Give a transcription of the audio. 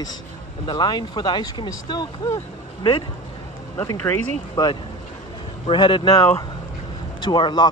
And the line for the ice cream is still mid, nothing crazy, but we're headed now to our lock.